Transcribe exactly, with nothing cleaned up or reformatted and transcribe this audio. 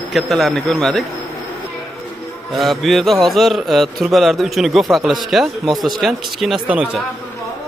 Kattalarni ko'rmadik. Bu yerda hozir turbalarni uchini gofra qilishga moslashgan kichkina stanokcha.